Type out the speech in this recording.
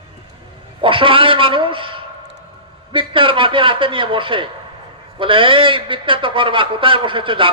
অসহায় মানুষ ভিক্ষার বাটি হাতে নিয়ে বসে, বলে এই ভিক্ষা তো করবা, কোথায় বসেছো জানো?